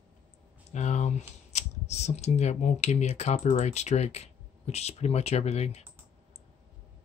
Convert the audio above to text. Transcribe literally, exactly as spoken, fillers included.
Um, something that won't give me a copyright strike, which is pretty much everything.